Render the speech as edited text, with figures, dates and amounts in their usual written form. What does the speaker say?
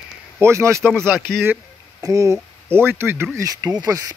Hoje nós estamos aqui com 8 estufas.